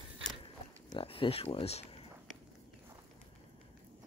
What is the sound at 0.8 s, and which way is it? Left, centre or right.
Speech, left.